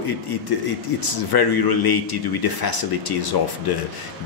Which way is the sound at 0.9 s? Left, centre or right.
Left.